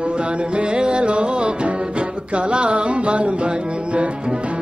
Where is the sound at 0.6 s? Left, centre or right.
Right.